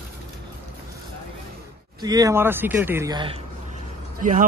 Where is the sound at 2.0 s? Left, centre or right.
Centre.